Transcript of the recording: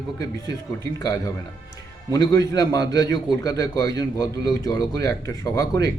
পক্ষে বিশেষ কঠিন কাজ হবে না। মনে করেছিলাম মাদ্রাজে ও কলকাতায় কয়েকজন ভদ্রলোক জড়ো করে একটা সভা করে।